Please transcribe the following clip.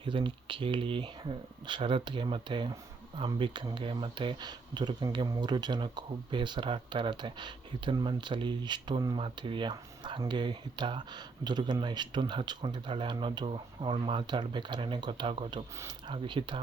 ಇದನ್ನು ಕೇಳಿ ಶರತ್ಗೆ ಮತ್ತು ಅಂಬಿಕಂಗೆ ಮತ್ತು ದುರ್ಗಂಗೆ ಮೂರು ಜನಕ್ಕೂ ಬೇಸರ ಆಗ್ತಾ ಇರತ್ತೆ. ಹಿತನ ಮನಸ್ಸಲ್ಲಿ ಇಷ್ಟೊಂದು ಮಾತಿದೆಯಾ, ಹಾಗೆ ಹಿತ ದುರ್ಗನ ಇಷ್ಟೊಂದು ಹಚ್ಕೊಂಡಿದ್ದಾಳೆ ಅನ್ನೋದು ಅವಳು ಮಾತಾಡ್ಬೇಕಾದ್ರೇ ಗೊತ್ತಾಗೋದು. ಹಾಗೆ ಹಿತ.